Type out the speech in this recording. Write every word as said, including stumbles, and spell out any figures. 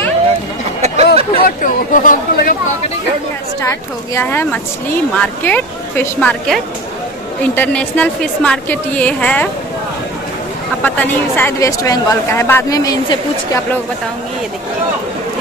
ओ photo हमको लगा पकड़े। स्टार्ट हो गया है मछली market, fish market, international fish market ये है। अब पता नहीं शायद वेस्ट बंगाल का है, बाद में मैं इनसे पूछ के आप लोगों को बताऊंगी। ये देखिए।